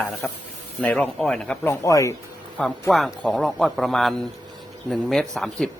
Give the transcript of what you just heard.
นะครับ ในร่องอ้อยนะครับร่องอ้อยความกว้างของร่องอ้อยประมาณ1เมตร30